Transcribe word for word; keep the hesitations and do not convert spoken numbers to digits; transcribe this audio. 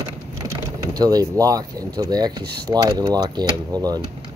Until they lock, until they actually slide and lock in. Hold on.